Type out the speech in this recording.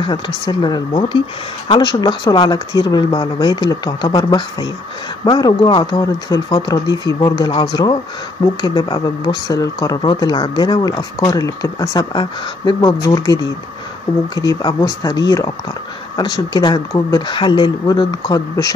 ترسلنا للماضي علشان نحصل على كتير من المعلومات اللي بتعتبر مخفية. مع رجوع عطارد في الفترة دي في برج العذراء ممكن نبقى بنبص للقرارات اللي عندنا والأفكار اللي بتبقى سابقة من منظور جديد، وممكن يبقى مستنير أكتر. علشان كده هنكون بنحلل وننقد بشكل.